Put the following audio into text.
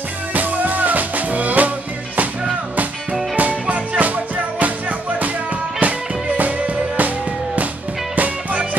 Chew you up. Oh, here she comes. Watch out, watch out, watch out, watch out. Yeah, yeah. Watch